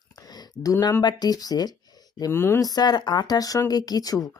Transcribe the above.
2 number টিপসের যে মনসার আঠার সঙ্গে কিছু